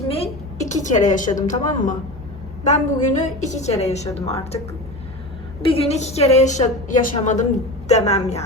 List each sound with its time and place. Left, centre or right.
0.1 s a woman's voice: left
5.6 s a woman's voice: centre